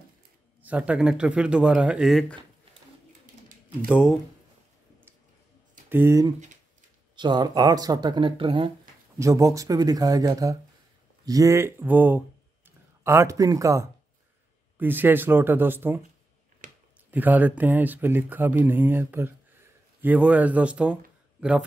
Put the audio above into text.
साटा कनेक्टर फिर दोबारा है, 1 2 3 4 8 साटा कनेक्टर हैं जो बॉक्स पे भी दिखाया गया था। ये वो 8 पिन का PCI slot है दोस्तों, दिखा देते हैं, इस पे लिखा भी नहीं है पर ये वो है दोस्तों ग्राफिक।